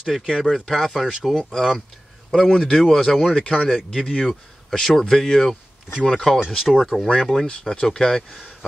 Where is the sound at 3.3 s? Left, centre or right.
Left.